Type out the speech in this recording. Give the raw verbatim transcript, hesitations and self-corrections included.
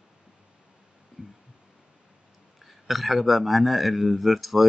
آخر حاجة بقى معانا ال Vertify.